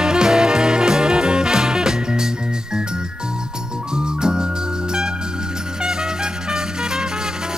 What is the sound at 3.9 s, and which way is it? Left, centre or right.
Music, centre.